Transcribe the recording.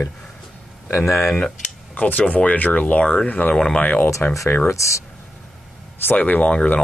And then Cold Steel Voyager Lard, another one of my all-time favorites. Slightly longer than